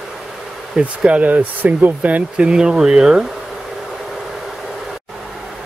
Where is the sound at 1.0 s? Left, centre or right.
Right.